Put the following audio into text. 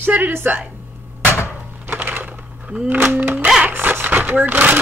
Set it aside. Next, we're going